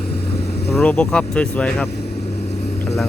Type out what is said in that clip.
โรโบคอปสวยๆครับ คันหลัง